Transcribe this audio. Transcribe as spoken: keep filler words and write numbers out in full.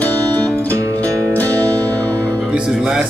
Yeah, I don't know. This is last.